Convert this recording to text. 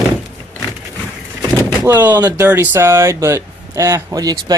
A little on the dirty side, but what do you expect?